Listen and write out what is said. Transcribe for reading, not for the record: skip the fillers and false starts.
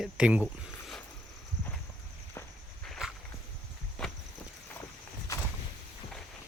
ತೆಂಗು.